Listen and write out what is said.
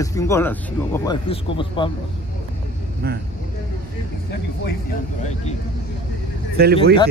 Στην κόλαση ο επίσκοπος Παύλος. Ναι. Θέλει βοήθεια τώρα εκεί. Θέλει βοήθεια.